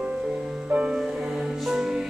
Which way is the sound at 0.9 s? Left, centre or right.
Centre.